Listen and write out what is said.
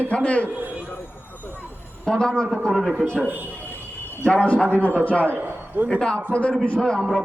এখানে পদানত করে রেখেছে যারা স্বাধীনতা চায়। এটা আপনাদের বিষয় আমরা।